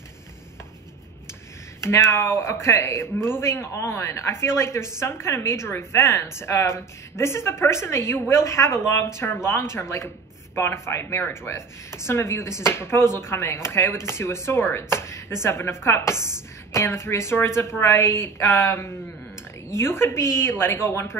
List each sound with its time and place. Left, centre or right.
1.8 s speech: left